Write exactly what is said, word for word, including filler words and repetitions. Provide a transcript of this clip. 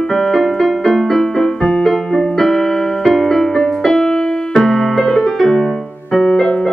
(no speech)